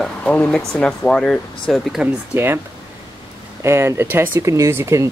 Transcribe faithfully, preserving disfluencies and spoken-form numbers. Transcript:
Only mix enough water so it becomes damp. And a test you can use, you can